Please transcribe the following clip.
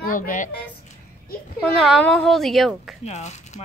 A little bit. Well, no, I'm gonna hold the yolk. No.